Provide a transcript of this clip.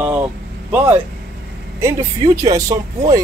But in the future, at some point,